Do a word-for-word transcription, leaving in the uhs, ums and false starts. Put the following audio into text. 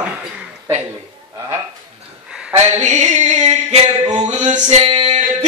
पहले अली के बुग़्ज़ से।